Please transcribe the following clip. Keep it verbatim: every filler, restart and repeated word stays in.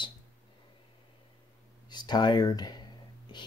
He's tired.